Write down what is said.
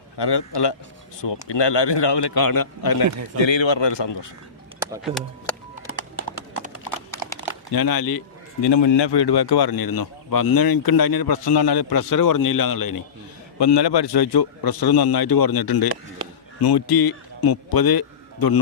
അങ്ങനെ നല്ല സുഖം. പിന്നെ എല്ലാവരും രാവിലെ കാണുക, അതന്നെ ജലീൽ പറഞ്ഞൊരു സന്തോഷം. ഞാൻ അലി ഇതിന് മുന്നേ ഫീഡ്ബാക്ക് പറഞ്ഞിരുന്നു. അപ്പോൾ അന്ന് എനിക്കുണ്ടായിരുന്നൊരു പ്രശ്നം എന്ന് പറഞ്ഞാൽ പ്രഷർ കുറഞ്ഞില്ല എന്നുള്ളതിന്. അപ്പോൾ ഇന്നലെ പരിശോധിച്ചു, പ്രഷർ നന്നായിട്ട് കുറഞ്ഞിട്ടുണ്ട്. 130 90.